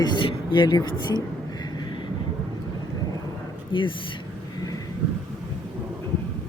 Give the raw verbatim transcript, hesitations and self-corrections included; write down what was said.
Ялівці із.